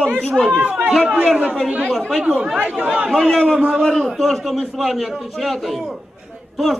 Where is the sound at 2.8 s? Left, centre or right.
Right.